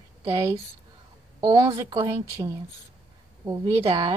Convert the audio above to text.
10, 11 correntinhas. Vou virar.